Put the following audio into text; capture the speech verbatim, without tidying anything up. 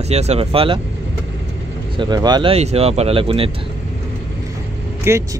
Así se resbala. Se resbala y se va para la cuneta. Qué chiquito.